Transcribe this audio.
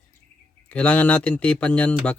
Kailangan natin tipan yan. Baka